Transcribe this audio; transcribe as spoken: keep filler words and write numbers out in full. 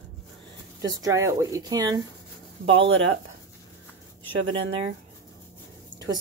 Just dry out what you can, ball it up, shove it in there, twist.